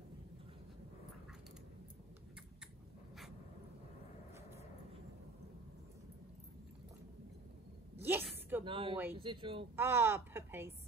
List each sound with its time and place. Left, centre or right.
8.0 s a sound: centre
8.6 s speech: centre
9.8 s a woman's voice: centre